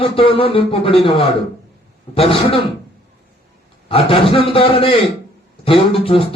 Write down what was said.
తోనూ నింపబడిన వాడు. దర్శనం, ఆ దర్శనం ద్వారానే దేవుడు చూస్తూ.